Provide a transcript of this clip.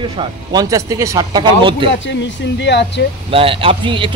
50 থেকে 60 টাকার মধ্যে আছে, মিস ইন্ডিয়া আছে। আপনি একটু।